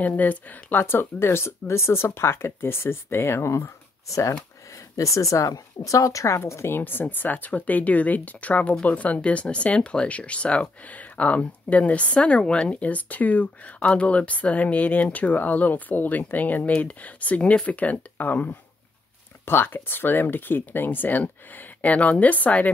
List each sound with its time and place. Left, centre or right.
0.0 s a woman's voice: left
6.8 s speech: left